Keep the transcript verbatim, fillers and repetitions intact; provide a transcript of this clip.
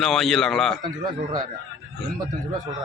வாங்கிடலாங்களா? எண்பத்தஞ்சு ரூபா சொல்கிறாரு, எண்பத்தஞ்சு ரூபா சொல்கிறாரு.